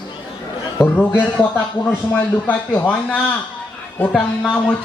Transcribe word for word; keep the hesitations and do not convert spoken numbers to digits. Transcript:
রোগের কথা কোনো সময় লুকাইতে হয় না, ওটার নাম হচ্ছে।